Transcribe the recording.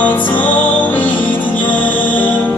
Nocą i dniem.